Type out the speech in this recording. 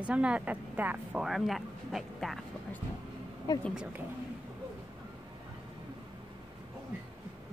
I'm not at that far. I'm not like that far. So everything's okay.